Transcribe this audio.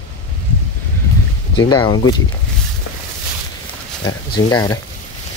Giếng đào anh quý chị. Đấy, giếng đào đây.